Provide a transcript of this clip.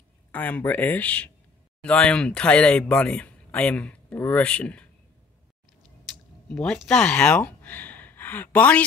I am British. And I am Tyler Bunny. I am Russian. What the hell? Bonnie's